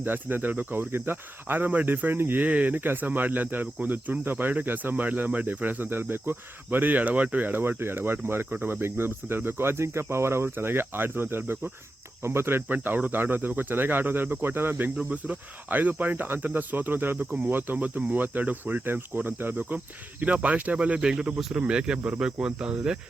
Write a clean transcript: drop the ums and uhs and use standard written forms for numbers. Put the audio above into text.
ಜಾಸ್ತಿ ಅಂತ ಹೇಳ್ಬೇಕು ಅವ್ರಿಗಿಂತ. ಆದ್ರೆ ನಮ್ಮ ಡಿಫೆಂಡಿಂಗ್ ಏನು ಕೆಲಸ ಮಾಡಲಿ ಅಂತ ಹೇಳ್ಬೇಕು. ಒಂದು ಚುಂಟ ಪಾಯಿಂಟ್ ಕೆಲಸ ಮಾಡಲಿ ನಮ್ಮ ಡಿಫೆನ್ಸ್ ಅಂತ ಹೇಳ್ಬೇಕು. ಬರೀ ಎಡವಟ್ಟು ಎಡವಟ್ಟು ಎಡವಟ್ಟು ಮಾಡಿಕೊಟ್ಟು ನಮ್ಮ ಬೆಂಗಳೂರು ಬುಲ್ಸ್ ಅಂತ ಹೇಳ್ಬೇಕು. ಅಜಿಂಕ್ಯ ಪವಾರ್ ಅವರು ಚೆನ್ನಾಗಿ ಆಡಿದ್ರು ಅಂತ ಹೇಳ್ಬೇಕು. 9 ರೈಡ್ ಪಾಯಿಂಟ್ ಅವರು ತಾಂಡ್ರು ಅಂತ ಹೇಳ್ಬೇಕು. ಚೆನ್ನಾಗಿ ಆಡ್ರು ಅಂತ ಹೇಳ್ಬೇಕು. ಒಟ್ಟು ನಮ್ಮ ಬೆಂಗಳೂರು ಬುಲ್ಸರು 5 ಪಾಯಿಂಟ್ ಅಂತಂದ ಸೋತ್ರು ಅಂತ ಹೇಳ್ಬೇಕು. 39-32 full time score ಅಂತ ಹೇಳ್ಬೇಕು. ಇನ್ನು ಪಾಯಿಂಟ್ಸ್ ಟೇಬಲ್ ಬೆಂಗಳೂರು ಬುಲ್ಸರು ಮೇಕೆ ಬರಬೇಕು ಅಂತ ಅಂದರೆ.